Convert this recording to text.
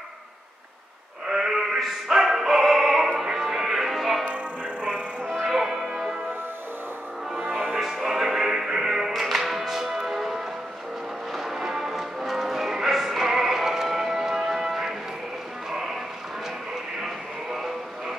E il rispetto, eccellenza, di qual Giulio, attestate perché funesta e tutta.